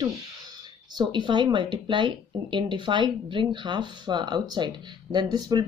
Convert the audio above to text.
2. So if I multiply and if I bring half outside, then this will